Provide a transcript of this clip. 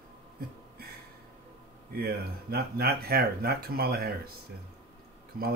Yeah, not Harris, not Kamala Harris. Kamala